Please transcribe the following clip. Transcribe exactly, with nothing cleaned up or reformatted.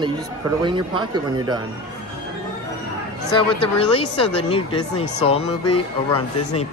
That you just put away in your pocket when you're done. So with the release of the new Disney Soul movie over on Disney.